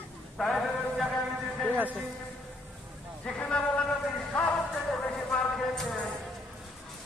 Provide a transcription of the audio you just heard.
ঠিক আছে। যেখানে আল্লাহ নবী সবচেয়ে বেশি মার খেয়েছেন।